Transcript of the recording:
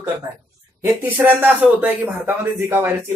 करतायत. हे तिसऱ्यांदा असं होत आहे की भारतामध्ये झिका व्हायरसची.